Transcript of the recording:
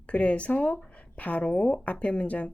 그래서 바로 앞에 문장.